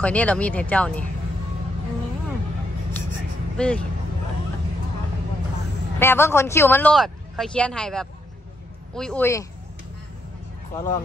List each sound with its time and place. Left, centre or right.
0.0 s speech: centre
3.5 s speech: centre
5.9 s speech: centre
10.7 s speech: centre